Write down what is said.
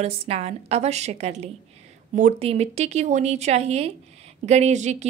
स्नान अवश्य कर लें। मूर्ति मिट्टी की होनी चाहिए। गणेश जी की।